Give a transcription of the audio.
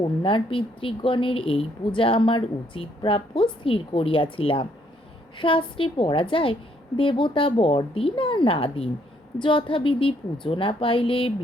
কন্যার পিতৃগণের এই পূজা আমার উচিত প্রাপ্য স্থির করিয়াছিলাম। শাস্ত্রে পড়া যায়, দেবতা বর দিন আর না দিন, যথাবিধি পুজো না পাইলে।